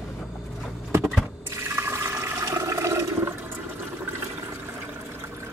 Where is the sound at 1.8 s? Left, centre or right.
Right.